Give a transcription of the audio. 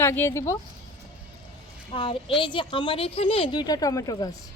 লাগিয়ে দিব। আর এই যে আমার এখানে দুইটা টমেটো গাছ।